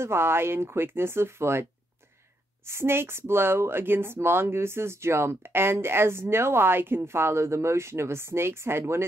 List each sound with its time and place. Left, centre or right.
0.0 s speech: right